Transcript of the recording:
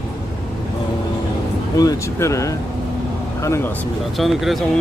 오늘 집회를 하는 것 같습니다. 저는 그래서 오늘.